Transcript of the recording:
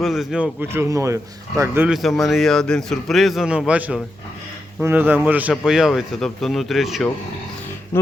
З нього кучу гною. Так, дивлюся, в мене є один сюрприз, воно, бачили? Ну, не знаю, може, ще появиться, тобто нутрячок. Ну,